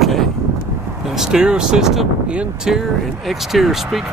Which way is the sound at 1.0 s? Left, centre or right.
Centre.